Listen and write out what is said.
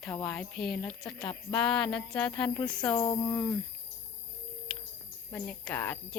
ถวายเพลแล้วจะกลับบ้านนะจ๊ะท่านผู้ชม บรรยากาศ